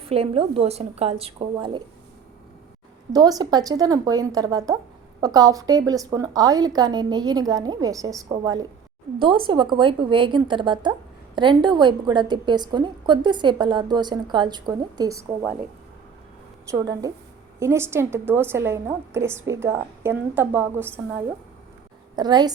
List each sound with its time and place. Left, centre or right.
0.0 s a woman's voice: right
3.1 s a woman's voice: centre
16.7 s a woman's voice: centre